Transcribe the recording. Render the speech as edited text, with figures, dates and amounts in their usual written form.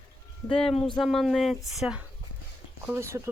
Де йому заманеться. Колись отут.